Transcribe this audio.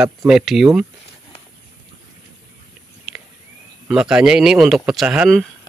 Medium. Makanya ini untuk pecahan.